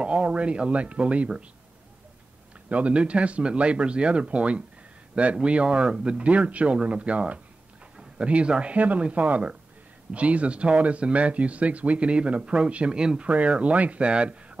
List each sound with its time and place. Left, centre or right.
0.0 s speech: right
2.7 s speech: right
13.3 s speech: right